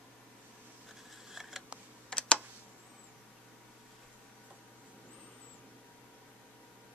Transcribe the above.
(no speech)